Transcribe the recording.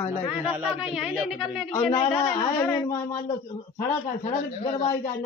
रास्ता कहीं है नहीं निकलने के लिए। और नाला है, मान लो सड़क है, सड़क गिरवाई जाए।